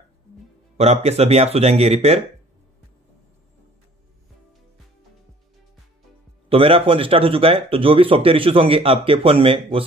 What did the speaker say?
और आपके सभी ऐप्स हो जाएंगे रिपेयर। तो मेरा फोन रिस्टार्ट हो चुका है। तो जो भी सॉफ्टवेयर इश्यूज होंगे आपके फोन में वो